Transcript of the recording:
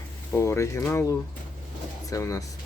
По оригіналу це у нас.